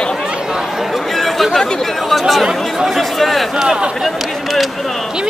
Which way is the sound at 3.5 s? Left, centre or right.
Centre.